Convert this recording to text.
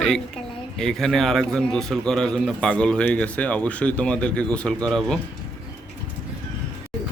এখানে আরেকজন গোসল করার জন্য পাগল হয়ে গেছে। অবশ্যই তোমাদেরকে গোসল করাবো।